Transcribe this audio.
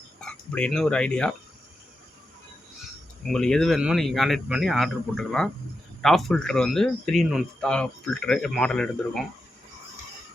அப்படின்னு ஒரு ஐடியா. உங்களுக்கு எது வேணுமோ நீங்கள் கான்டாக்ட் பண்ணி ஆர்டர் போட்டுக்கலாம். டாப் ஃபில்ட்ரு வந்து 3 in 1 top filter model எடுத்திருக்கோம்.